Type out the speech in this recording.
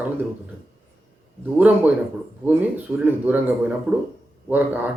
తిరుగుతుంటుంది. దూరం పోయినప్పుడు, భూమి సూర్యునికి దూరంగా పోయినప్పుడు.